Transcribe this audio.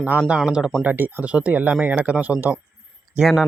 நான் தான் ஆனந்தோட பொண்டாட்டி, அந்த சொத்து எல்லாமே எனக்கு தான் சொந்தம். ஏன்னா.